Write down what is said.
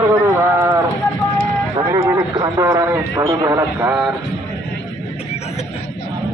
गडी वार. तंगडी गेली खांद्यावर आणि गडी घ्यायला कार.